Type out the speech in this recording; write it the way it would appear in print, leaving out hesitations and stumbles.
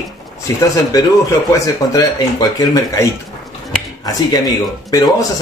Si estás en Perú, lo puedes encontrar en cualquier mercadito. Así que, amigo, pero vamos a